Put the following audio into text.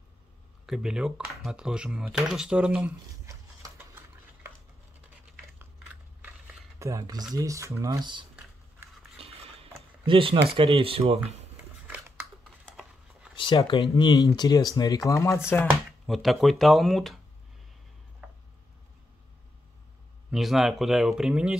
Кабелек. Отложим его тоже в сторону. Так, здесь у нас, скорее всего, всякая неинтересная рекламация. Вот такой талмуд. Не знаю, куда его применить.